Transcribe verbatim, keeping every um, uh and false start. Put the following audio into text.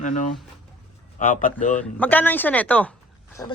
Ano, apat doon. Magkano ang isa nito?